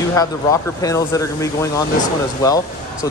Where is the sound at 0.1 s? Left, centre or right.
Centre.